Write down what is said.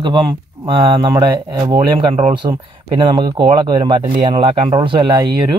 നമുക്കിപ്പം നമ്മുടെ വോളിയം കൺട്രോൾസും പിന്നെ നമുക്ക് കോളൊക്കെ വരുമ്പോൾ അറ്റൻഡ് ചെയ്യാനുള്ള ആ കൺട്രോൾസും എല്ലാം ഈ ഒരു